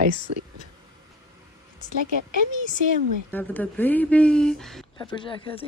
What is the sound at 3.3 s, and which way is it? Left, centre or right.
A woman's voice, centre.